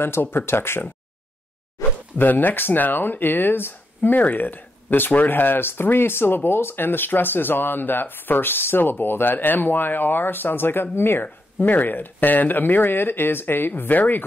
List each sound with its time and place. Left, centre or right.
0.0 s speech: left
1.8 s speech: left